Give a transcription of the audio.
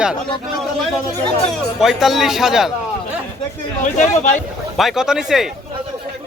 45,000। ভাই কত নিছে?